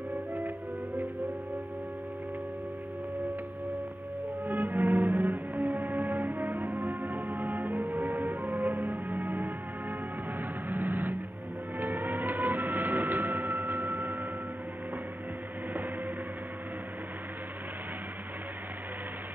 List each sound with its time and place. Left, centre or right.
4.5 s music: right
10.7 s vehicle: right